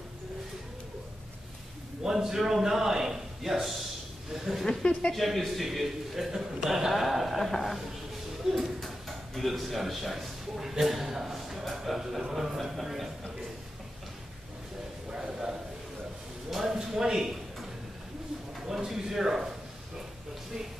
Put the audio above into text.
109. Yes. Check his ticket. He looks kind of shy. 120. 120. That's me.